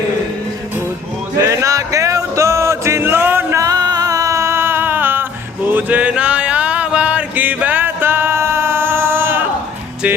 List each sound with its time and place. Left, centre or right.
1.4 s music: right
3.0 s music: right
3.5 s music: right
5.6 s a sound: right